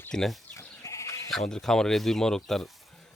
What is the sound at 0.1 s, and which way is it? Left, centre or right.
Speech, centre.